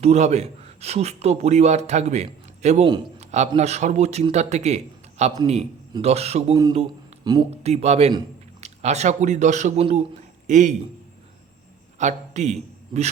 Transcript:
দূর হবে, সুস্থ পরিবার থাকবে এবং আপনার সর্বচিন্তা থেকে আপনি দর্শক বন্ধু মুক্তি পাবেন। আশা করি দর্শক বন্ধু এই 8টি বিষয়।